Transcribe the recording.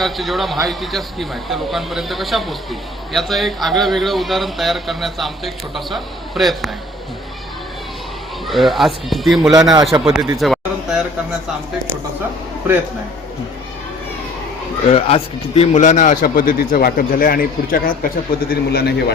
सरकारच्या जेवढ्या महायुतीच्या स्कीम आहेत त्या लोकांपर्यंत कशा पोहोचतील याचं एक आगळं वेगळं उदाहरण तयार करण्याचा आमचा एक छोटासा प्रयत्न आहे. आज किती मुलांना अशा पद्धतीचं उदाहरण तयार करण्याचा आमचा एक छोटासा प्रयत्न आहे. आज किती मुलांना अशा पद्धतीचं वाटप झालं आणि पुढच्या काळात कशा पद्धतीने मुलांना हे वाटप?